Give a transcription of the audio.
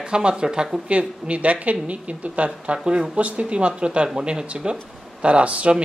মাত্র, ঠাকুরকে উনি দেখেননি, কিন্তু তার ঠাকুরের উপস্থিতি মাত্র তার মনে হয়েছিল তার আশ্রমে।